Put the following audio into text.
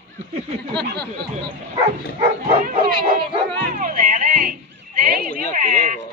那你给多少？哎，我你给多少？